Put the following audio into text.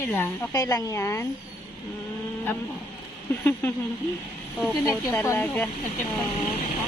Lang. Okay lang yan? Apo. Opo talaga. Oo.